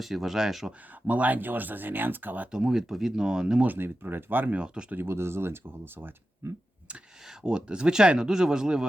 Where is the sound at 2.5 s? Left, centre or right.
Centre.